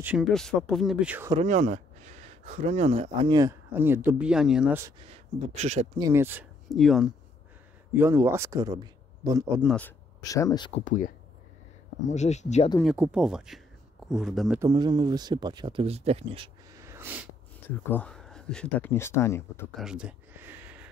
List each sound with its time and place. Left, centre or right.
0.0 s speech: centre
1.3 s speech: right; by 4.9 s centre
5.0 s speech: right
5.9 s speech: centre
9.8 s speech: centre
10.8 s speech: left
12.1 s speech: left
12.9 s speech: centre
14.6 s speech: centre
16.7 s snort: centre
17.6 s speech: centre
19.8 s a sound: centre